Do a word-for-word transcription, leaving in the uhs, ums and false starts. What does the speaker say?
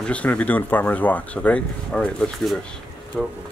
I'm just gonna be doing farmer's walks, okay? All right, let's do this. So.